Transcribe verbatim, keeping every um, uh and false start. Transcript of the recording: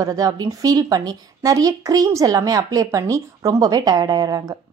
வருது அப்படின்னு ஃபீல் பண்ணி நிறைய க்ரீம்ஸ் எல்லாமே அப்ளை பண்ணி ரொம்பவே டயர்டாயிடுறாங்க.